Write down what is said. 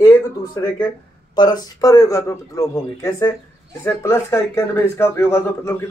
एक दूसरे के परस्पर योगात्मक प्रतिलोम होंगे। कैसे? जैसे प्लस का 91, इसका योगात्मक प्रतिलोम।